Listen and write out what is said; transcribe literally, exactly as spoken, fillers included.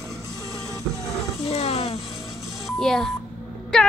Yeah. Yeah.